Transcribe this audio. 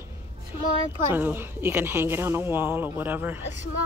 Small So you can hang it on the wall or whatever.